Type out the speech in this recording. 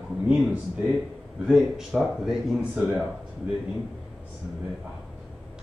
Minus D, V, šta? V in sa V out. V in sa V out.